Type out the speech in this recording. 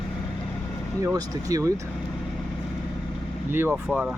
І ось такий вид. Ліва фара.